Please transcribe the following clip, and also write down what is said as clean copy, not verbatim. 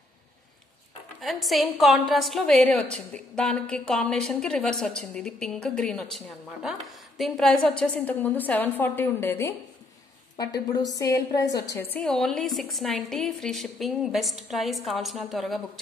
And same కాంట్రాస్ట్లో వేరే వచ్చింది, దానికి కాంబినేషన్కి రివర్స్ వచ్చింది. ఇది పింక్ గ్రీన్ వచ్చినాయి అనమాట. దీని ప్రైస్ వచ్చేసి ఇంతకుముందు 740 ఉండేది, బట్ ఇప్పుడు సేల్ ప్రైస్ వచ్చేసి only 690, free shipping, best price. కావాల్సిన వాళ్ళు త్వరగా బుక్.